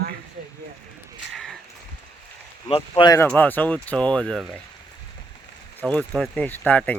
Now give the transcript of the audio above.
મગફળીનો ભાવ 1400 હોવો જોઈએ ભાઈ, 1400થી સ્ટાર્ટિંગ.